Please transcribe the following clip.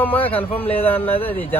Confirm లేదా అన్నది అది.